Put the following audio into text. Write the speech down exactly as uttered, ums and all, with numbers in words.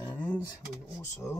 And we also